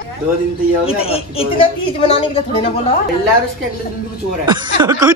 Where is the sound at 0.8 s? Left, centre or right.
Centre.